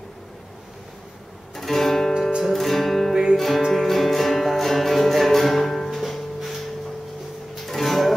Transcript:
จะทำวิธีต่างๆให้